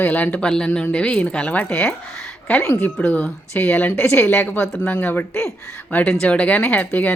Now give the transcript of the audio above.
ఇలాంటి పనులన్నీ ఉండేవి. ఈయనకు అలవాటే. కానీ ఇంక ఇప్పుడు చేయాలంటే చేయలేకపోతున్నాం కాబట్టి వాటిని చూడగానే హ్యాపీగా.